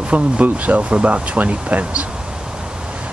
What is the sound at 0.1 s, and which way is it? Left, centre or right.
Speech, right.